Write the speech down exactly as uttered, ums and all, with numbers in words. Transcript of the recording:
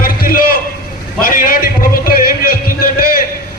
పరిస్థితుల్లో మరి ఈనాటి ప్రభుత్వం ఏం చేస్తుందంటే.